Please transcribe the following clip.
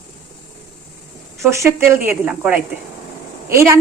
সর্ষের তেল দিয়ে দিলাম কড়াইতে। এই।